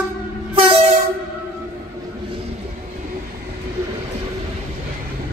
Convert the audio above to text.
(no speech)